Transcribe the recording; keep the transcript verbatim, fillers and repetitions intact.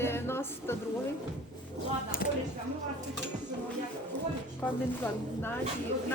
дев'яносто другий. Ладно, Олечка, ми вас підпишемо як Олечка. Комбінезон на,